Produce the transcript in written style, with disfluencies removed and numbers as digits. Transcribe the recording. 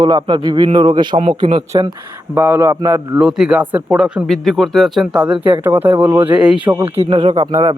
হলো আপনার বিভিন্ন রোগের সম্মুখীন হচ্ছেন বা হলো আপনার লতি গাছের প্রোডাকশন বৃদ্ধি করতে যাচ্ছেন, তাদেরকে একটা কথাই বলবো যে এই সকল কীটনাশক আপনারা।